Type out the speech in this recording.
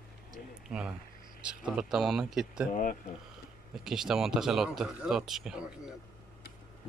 Mana chiqdi bir tomondan ketdi. Ikkinchi tomon tashlalyapti tortishga.